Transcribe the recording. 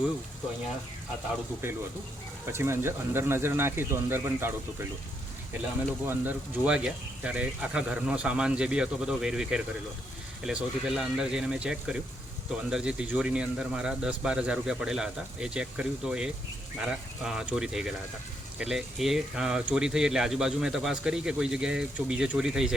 જોયું તો અહીંયા આ તાળું તૂટેલું હતું. પછી મેં અંદર નજર નાખી તો અંદર પણ તાળું તૂટેલું હતું. એટલે અમે લોકો અંદર જોવા ગયા ત્યારે આખા ઘરનો સામાન જે બી હતો બધો વેરવિખેર કરેલો હતો. એટલે સૌથી પહેલાં અંદર જઈને મેં ચેક કર્યું તો અંદર જે તિજોરીની અંદર મારા 10-12 હજાર રૂપિયા પડેલા હતા, એ ચેક કર્યું તો એ મારા ચોરી થઈ ગયેલા હતા. એટલે એ ચોરી થઈ એટલે આજુબાજુ મેં તપાસ કરી કે કોઈ જગ્યાએ જો બીજે ચોરી થઈ છે.